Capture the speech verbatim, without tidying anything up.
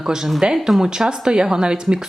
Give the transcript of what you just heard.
Кожен день, тому часто я його навіть міксую.